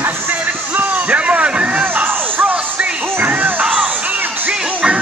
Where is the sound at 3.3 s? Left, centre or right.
Right.